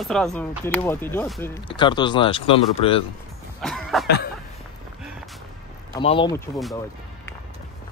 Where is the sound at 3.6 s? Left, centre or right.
Centre.